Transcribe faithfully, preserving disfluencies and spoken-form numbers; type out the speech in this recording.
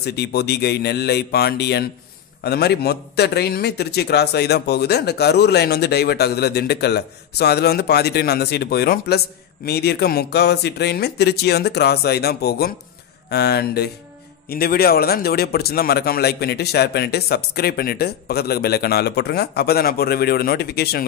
City, Pothigai, நெல்லை, பாண்டியன், அந்த மாதிரி மொத்த ட்ரெயினுமே திருச்சி கிராஸ் ஆகி தான் போகுது. அந்த கரூர் லைன் வந்து டைவர்ட் ஆகுதுல திண்டுக்கல்ல. ஸோ அதில் வந்து பாதி ட்ரெயின் அந்த சைடு போயிடும். ப்ளஸ் மீதி இருக்க முக்கால்வாசி ட்ரெயினுமே திருச்சியை வந்து கிராஸ் ஆகி தான் போகும். அண்டு இந்த வீடியோ அவ்வளோதான். இந்த வீடியோ பிடிச்சிருந்தா மறக்காமல் லைக் பண்ணிவிட்டு, ஷேர் பண்ணிவிட்டு, சப்ஸ்கிரைப் பண்ணிவிட்டு பக்கத்தில் பெல் ஐக்கான் ஆல்ல போட்டுருங்க. அப்போ தான் நான் போடுற வீடியோட நோட்டிஃபிகேஷன்.